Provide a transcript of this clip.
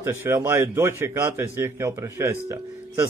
Що я маю дочекатись їхнього пришестя. Це